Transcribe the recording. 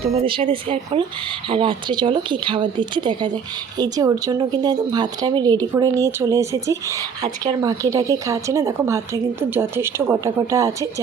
তোমাদের সাথে শেয়ার করলাম। আর রাত্রে চলো কী খাবার দিচ্ছি দেখা যায়। এই যে ওর জন্য কিন্তু একদম ভাতটা আমি রেডি করে নিয়ে চলে এসেছি। আজকে আর মাকে ডাকে খাচ্ছি না। দেখো ভাতটা কিন্তু যথেষ্ট গোটা গোটা আছে।